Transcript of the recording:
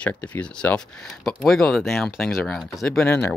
Check the fuse itself, but wiggle the damn things around because they've been in there.